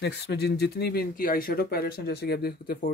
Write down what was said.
Next में जितनी भी इनकी eye shadow pallets हैं, जैसे कि आप देख सकते हैं।